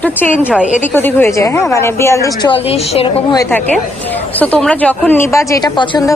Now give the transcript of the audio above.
একটু চেঞ্জ হয়, এদিক ওদিক হয়ে যায়, হ্যাঁ, মানে 42 44 এরকম হয়ে থাকে। সো তোমরা যখন নিবা যেটা পছন্দ।